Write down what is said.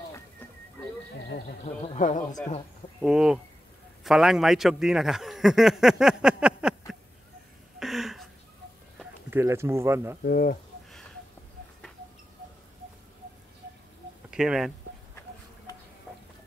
Alright, let's go. โอ้ฝรั่งไม่โชคดีนะครับ Okay, let's move on นะ Yeah. Okay, man.